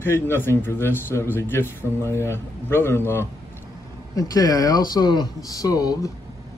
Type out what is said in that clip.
Paid nothing for this. It was a gift from my brother-in-law. Okay, I also sold